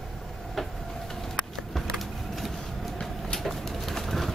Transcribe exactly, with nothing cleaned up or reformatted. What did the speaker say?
(no speech)